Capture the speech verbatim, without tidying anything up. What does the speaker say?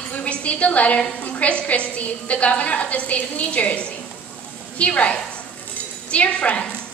We received a letter from Chris Christie, the governor of the state of New Jersey. He writes, "Dear friends,